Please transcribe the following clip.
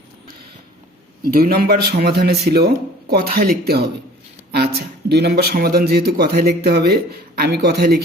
2 নম্বর সমাধানে ছিল কথায় লিখতে হবে। আচ্ছা, 2 নম্বর সমাধান যেহেতু কথায় লিখতে হবে, আমি কথায় লিখি।